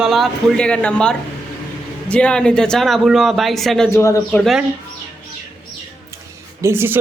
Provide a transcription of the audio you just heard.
ফুল টাকার নাম্বার। যারা নিতে চান আবুল মামা বাইক সেন্টার যোগাযোগ করবেন। ডিসক্রিপশন।